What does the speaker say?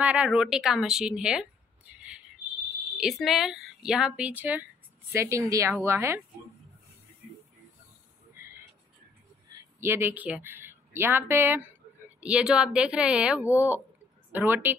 हमारा रोटी का मशीन है। इसमें यहाँ पीछे सेटिंग दिया हुआ है। ये देखिए, यहाँ पे ये जो आप देख रहे हैं वो रोटी।